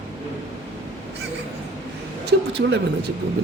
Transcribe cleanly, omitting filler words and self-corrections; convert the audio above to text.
చెప్పు, చూడలేకపోయినా చెప్పు.